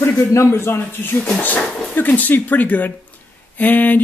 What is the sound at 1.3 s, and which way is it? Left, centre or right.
Speech, left.